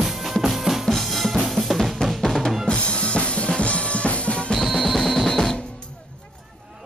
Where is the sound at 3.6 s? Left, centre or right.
Left.